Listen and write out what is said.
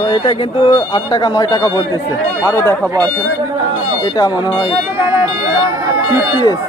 তো এটা কিন্তু 8 টাকা 9 টাকা বলতেছে। আরও দেখাবো, আসেন। এটা মনে হয় TTS।